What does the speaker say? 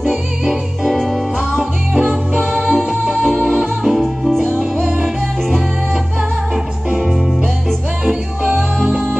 How near, how far, somewhere there's heaven, that's where you are.